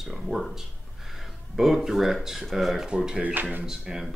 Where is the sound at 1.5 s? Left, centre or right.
Centre.